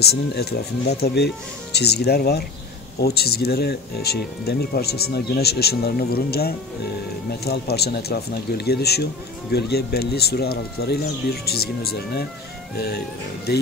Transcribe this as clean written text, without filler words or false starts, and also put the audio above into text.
Etrafında tabi çizgiler var. O çizgilere demir parçasına güneş ışınlarını vurunca metal parçanın etrafına gölge düşüyor. Gölge belli süre aralıklarıyla bir çizginin üzerine.